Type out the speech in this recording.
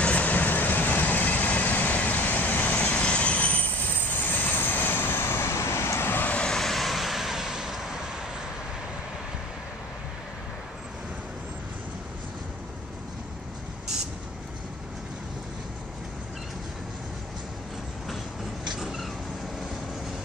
(no speech)